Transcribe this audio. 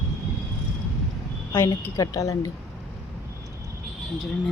పైనకి కట్టాలండి. చూడండి.